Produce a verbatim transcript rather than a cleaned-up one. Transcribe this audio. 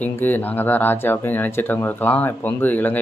King, நாங்கள் தான் ராஜா அப்படின்னு நினச்சிட்டவங்களுக்கெல்லாம் இப்போ வந்து இலங்கை.